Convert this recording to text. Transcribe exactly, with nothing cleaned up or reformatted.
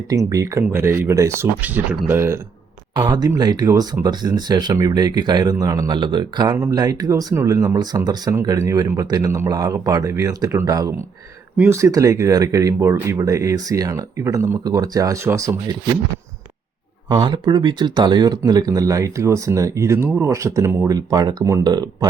Beacon വരെ ഇവിടെ സൂക്ഷിച്ചിട്ടുണ്ട്. ആദ്യം ലൈറ്റ് ഹൗസ് സന്ദർശിച്ചതിന് ശേഷം ഇവിടേക്ക് കയറുന്നതാണ് നല്ലത്. കാരണം ലൈറ്റ് ഹൗസിനുള്ളിൽ നമ്മൾ സന്ദർശനം കഴിഞ്ഞ് വരുമ്പോഴത്തേനും നമ്മൾ ആകെപ്പാടെ വിയർത്തിട്ടുണ്ടാകും. മ്യൂസിയത്തിലേക്ക് കയറി കഴിയുമ്പോൾ ഇവിടെ എ സിയാണ്. ഇവിടെ നമുക്ക് കുറച്ച് ആശ്വാസമായിരിക്കും. ആലപ്പുഴ ബീച്ചിൽ തലയുയർത്തി നിൽക്കുന്ന ലൈറ്റ് ഹൗസിന് ഇരുന്നൂറ് വർഷത്തിന് മുകളിൽ പഴക്കമുണ്ട്.